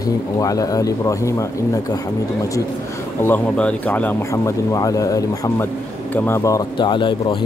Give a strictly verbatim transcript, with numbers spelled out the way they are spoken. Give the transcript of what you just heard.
وعلى آل إبراهيم إنك حميد مجيد. اللهم بارك على محمد وعلى آل محمد كما باركت على إبراهيم.